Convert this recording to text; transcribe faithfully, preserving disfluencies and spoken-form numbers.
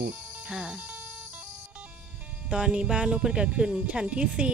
ค่ะ ตอนนี้บ้านนกเพิ่นก็ขึ้นชั้นที่สี่